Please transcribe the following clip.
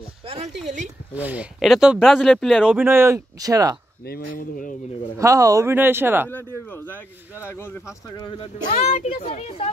এটা তো ব্রাজিলের প্লেয়ার, অভিনয় সেরা। নেইমারের মতো করে অভিনয় করে। হ্যাঁ হ্যাঁ, অভিনয় সেরা। যারা গোল ফার্স্ট করে। ঠিক আছে।